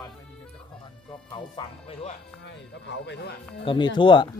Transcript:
ก็เผาฝังไปทั่ว ใช่ ก็เผาไปทั่ว ก็มีทั่ว